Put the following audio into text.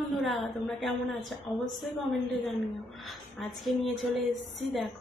বন্ধুরা, তোমরা কেমন আছো অবশ্যই কমেন্টে জানিও। আজকে নিয়ে চলে এসেছি দেখো।